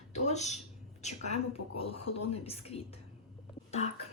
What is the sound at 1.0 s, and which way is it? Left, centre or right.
A woman's voice, left.